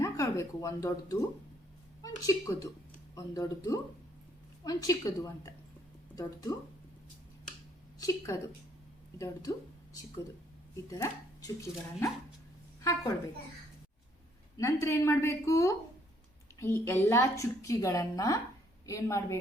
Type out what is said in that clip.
ಹಾಕೊಳ್ಬೇಕು. ಒಂದು ದೊಡ್ಡದು, ಒಂದು ಚಿಕ್ಕದು, ಒಂದು ದೊಡ್ಡದು, ಒಂದು ಚಿಕ್ಕದು ಅಂತ. ದೊಡ್ಡದು, ಚಿಕ್ಕದು, ದೊಡ್ಡದು, ಚಿಕ್ಕದು, ಈ ಥರ ಚುಕ್ಕಿಗಳನ್ನು ಹಾಕ್ಕೊಳ್ಬೇಕು. ನಂತರ ಏನು ಮಾಡಬೇಕು? ಈ ಎಲ್ಲ ಚುಕ್ಕಿಗಳನ್ನು ಏನು ಮಾಡಬೇಕು?